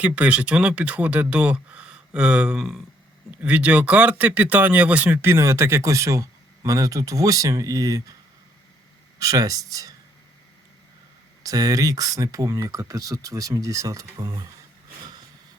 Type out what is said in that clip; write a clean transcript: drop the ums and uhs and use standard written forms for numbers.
І пишуть, воно підходить до відеокарти питання 8-пінове, так як ось у мене тут 8 і 6. Це RX, не пам'ятаю, яка 580, по-моєму.